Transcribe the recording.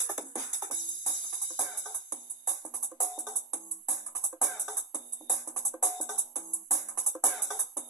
(no speech)